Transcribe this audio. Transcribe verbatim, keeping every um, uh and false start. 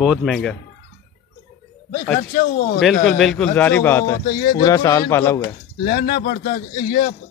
बहुत महंगा। भाई, खर्चा हुआ होता है, बिल्कुल बिल्कुल, जारी खर्चा हुआ बात है, होता ये देखो पूरा साल इनको पाला हुआ है। लेना पड़ता है ये।